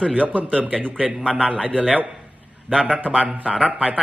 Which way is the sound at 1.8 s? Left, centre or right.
Right.